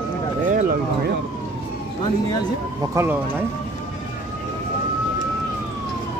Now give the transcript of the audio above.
ए ल भर्खर लगाउन है।